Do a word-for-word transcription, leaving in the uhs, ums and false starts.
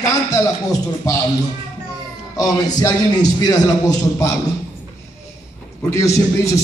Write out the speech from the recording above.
Encanta el apóstol Pablo. Oh, si alguien me inspira es el apóstol Pablo. Porque yo siempre he dicho,